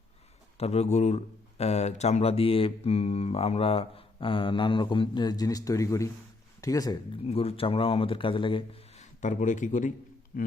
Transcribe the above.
তারপরে গরুর চামড়া দিয়ে আমরা নানা রকম জিনিস তৈরি করি, ঠিক আছে? গরুর চামড়াও আমাদের কাজে লাগে। তারপরে কী করি?